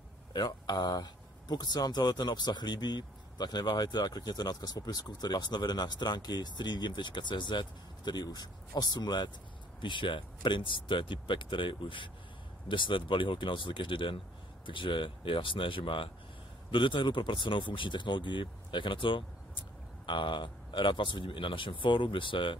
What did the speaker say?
Jo, a pokud se vám tenhle ten obsah líbí, tak neváhejte a klikněte na odkaz v popisku, který vás navede na stránky streetgame.cz, který už 8 let píše Prince, to je týpek, který už 10 let balí holky na oceli každý den, takže je jasné, že má do detailu propracovanou funkční technologii, jak na to. A rád vás vidím i na našem fóru, kde se